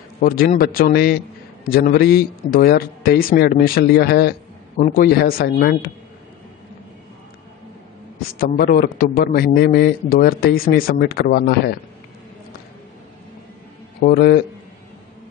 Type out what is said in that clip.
और जिन बच्चों ने जनवरी 2023 में एडमिशन लिया है उनको यह असाइनमेंट सितंबर और अक्टूबर महीने में 2023 में सबमिट करवाना है। और।